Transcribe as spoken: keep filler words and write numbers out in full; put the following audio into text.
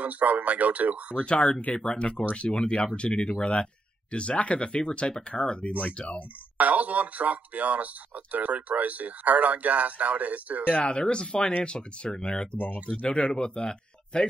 Probably my go-to. Retired in Cape Breton, of course. You wanted the opportunity to wear that. Does Zach have a favorite type of car that he'd like to own? I always want a truck, to be honest, but they're pretty pricey. Hard on gas nowadays, too. Yeah, there is a financial concern there at the moment. There's no doubt about that. Thanks.